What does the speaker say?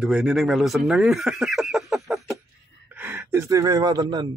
Duweni ning melu seneng. Istimewa tenan.